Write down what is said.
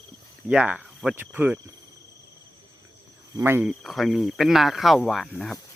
หญ้าวัชพืช ไม่ค่อยมีเป็นนาข้าวหวานนะครับ